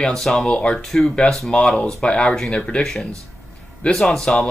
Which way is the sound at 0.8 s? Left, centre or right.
Centre.